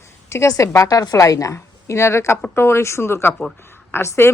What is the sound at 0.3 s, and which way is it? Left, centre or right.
A woman's voice, left.